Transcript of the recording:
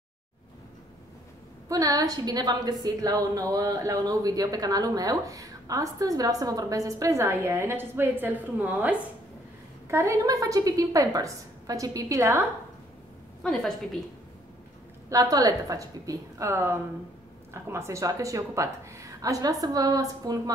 Bună și bine v-am găsit la un nou video pe canalul meu. Astăzi vreau să vă vorbesc despre Zayen, acest băiețel frumos, care nu mai face pipi în Pampers. Face pipi la... Unde faci pipi? La toaletă face pipi. Acum se joacă și e ocupat. Aș vrea să vă spun cum